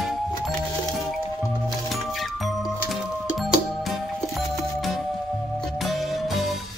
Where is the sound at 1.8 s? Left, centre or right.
Centre.